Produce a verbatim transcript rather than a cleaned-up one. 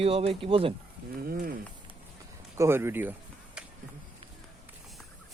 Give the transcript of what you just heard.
হবে কি বোঝেন? হুম, কবের ভিডিও?